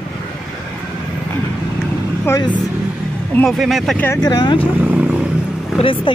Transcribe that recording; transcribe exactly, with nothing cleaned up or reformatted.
Pois o movimento aqui é grande, por isso tem